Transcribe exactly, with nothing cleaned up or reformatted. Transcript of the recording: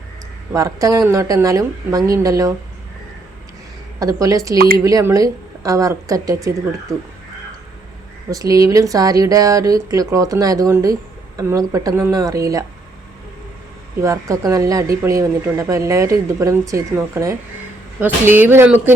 Work അങ്ങനെ നിന്നോട്ടെ, എന്നാലും ഭംഗിയുണ്ടല്ലോ. അതുപോലെ സ്ലീവിൽ നമ്മൾ ആ വർക്ക് അറ്റാച്ച് ചെയ്ത് കൊടുത്തു. അപ്പോൾ സ്ലീവിലും സാരിയുടെ ആ ഒരു ക്ലോത്ത് ആയതുകൊണ്ട് നമ്മൾ പെട്ടെന്നൊന്നും അറിയില്ല. ഈ വർക്കൊക്കെ നല്ല അടിപൊളിയായി വന്നിട്ടുണ്ട്. അപ്പോൾ എല്ലാവരും ഇതുപോലെ ഒന്ന് ചെയ്ത് നോക്കണേ. അപ്പോൾ സ്ലീവ് നമുക്ക്.